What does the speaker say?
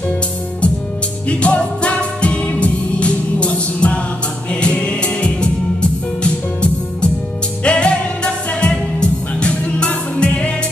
I'ofati mi wa mama.